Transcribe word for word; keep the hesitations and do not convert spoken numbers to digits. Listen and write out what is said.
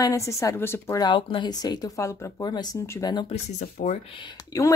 É necessário você pôr álcool na receita, eu falo pra pôr, mas se não tiver, não precisa pôr. E uma